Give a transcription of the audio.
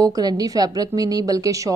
करंडी fabric में नहीं बल्कि।